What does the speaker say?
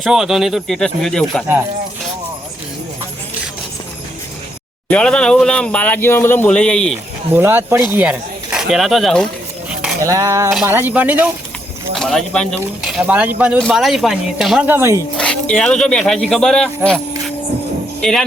શું હતો નહીં તો સ્ટેટસ મેળ દેવું કાલ. હા. લેવડો તને હવે પેલા બાલાજીમાં બધા બોલાઈ જઈએ. બોલાવા જ પડી ગઈ યાર. પેલા તો જાઉં. પેલા બાલાજી પાન નહીં દઉં. બાલાજી પાન જવું. આ બાલાજી પાન જવું તો બાલાજી પાન જઈએ. તમારે કામ અહીં. એના તો જો બેઠા છે, ખબર હે? હા. એના.